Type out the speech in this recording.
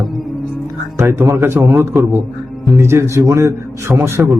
তাই তোমার কাছে অনুরোধ করব, নিজের জীবনের সমস্যাগুলো।